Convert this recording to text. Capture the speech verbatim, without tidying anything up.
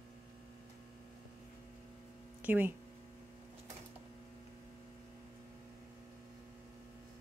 Kiwi.